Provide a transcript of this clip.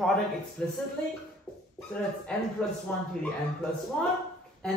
Product explicitly. So that's n plus 1 to the n plus 1. And